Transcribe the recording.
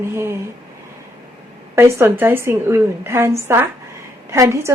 เฮ ไปสนใจสิ่งอื่นแทนซะ แทนที่จะ